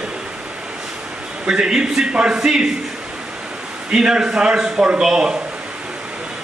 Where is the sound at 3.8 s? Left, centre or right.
Centre.